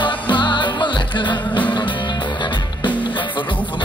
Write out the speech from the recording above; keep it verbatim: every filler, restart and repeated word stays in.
Maak me lekker. Verover.